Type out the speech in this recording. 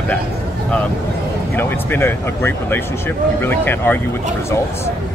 That. It's been a great relationship. You really can't argue with the results.